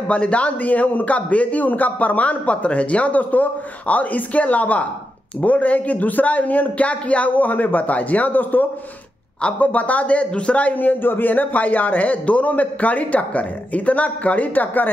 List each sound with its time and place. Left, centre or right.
0.1 s a man's voice: left
10.7 s a man's voice: left